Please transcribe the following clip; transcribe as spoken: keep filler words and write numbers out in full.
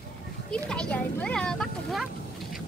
Kiếm cây về mới bắt được nó.